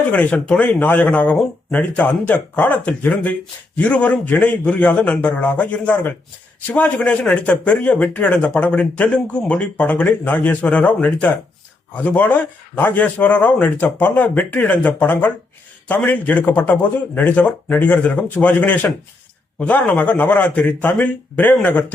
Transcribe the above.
கணேசன் துணை நாயகனாகவும் நடித்த அந்த காலத்தில் இருந்து இருவரும் இணை பிரியாத நண்பர்களாக இருந்தார்கள். சிவாஜி கணேசன் நடித்த பெரிய வெற்றியடைந்த படங்களின் தெலுங்கு மொழி படங்களில் நாகேஸ்வர ராவ் நடித்தார். அதுபோல நாகேஸ்வர ராவ் நடித்த பல வெற்றியடைந்த படங்கள் தமிழில் எடுக்கப்பட்ட போது நடித்தவர் நடிகர் திலகம் சிவாஜி கணேசன். உதாரணமாக நவராத்திரி தமிழ், பிரேம் நகர்.